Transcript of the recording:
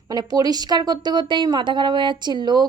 মানে পরিষ্কার করতে করতে আমি মাথা খারাপ হয়ে যাচ্ছে। লোক।